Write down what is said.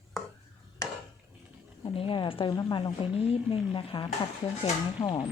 อันนี้ก็เติมน้ำมันลงไปนิดนึงนะคะ ผัดเครื่องแกงให้หอม